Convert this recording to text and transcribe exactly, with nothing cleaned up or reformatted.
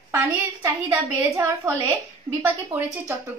পানির চাহিদা বেড়ে যাওয়ার ফলে বিপাকে পড়েছে চট্টগ্রাম।